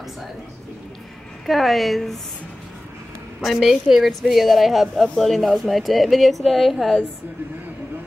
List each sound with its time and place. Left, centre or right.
1.4 s a woman's voice: centre
3.3 s a woman's voice: centre